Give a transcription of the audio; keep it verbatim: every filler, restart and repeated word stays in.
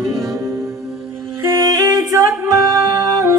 Khi chót mang.